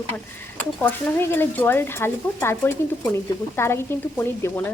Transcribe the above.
তো কষানো হয়ে গেলে জল ঢালবো, তারপরে কিন্তু পনির দেবো, তার আগে কিন্তু পনির দেবো না।